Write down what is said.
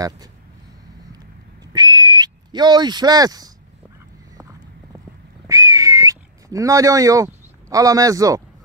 Jó is lesz! Nagyon jó! Alamezzo!